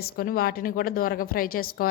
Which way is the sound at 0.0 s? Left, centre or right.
Left.